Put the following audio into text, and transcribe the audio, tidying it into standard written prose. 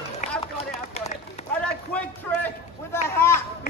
I've got it, I've got it. Right, a quick trick with a hat.